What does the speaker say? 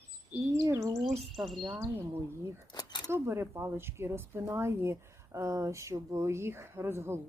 І розставляємо їх. Хто бере палички, розпинає, щоб їх розголубити.